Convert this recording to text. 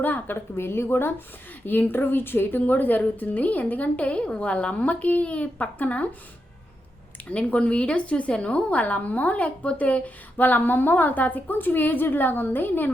అక్కడికి వెళ్ళి కూడా ఇంటర్వ్యూ చేయటం కూడా జరుగుతుంది. ఎందుకంటే వాళ్ళ అమ్మకి పక్కన నేను కొన్ని వీడియోస్ చూశాను, వాళ్ళ అమ్మ లేకపోతే వాళ్ళ అమ్మమ్మ వాళ్ళ తాతయ్య కొంచెం ఏజ్డ్ లాగా ఉంది. నేను.